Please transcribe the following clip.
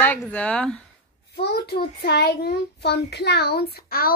So. Foto zeigen von Clowns.